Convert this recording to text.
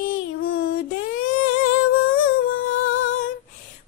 உதவுவார்.